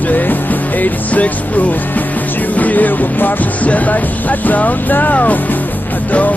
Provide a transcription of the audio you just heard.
Day, 86 rules. Did you hear what Marshall said? Like, I don't know. I don't.